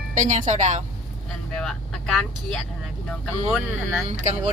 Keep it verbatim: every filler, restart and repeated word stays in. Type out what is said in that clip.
เป็นยังสาวดาว อันแบบว่าอาการเครียดหั้นนะพี่น้องกังวลหั้นนะ กังวล.